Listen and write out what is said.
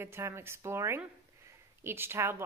Good time exploring. Each child will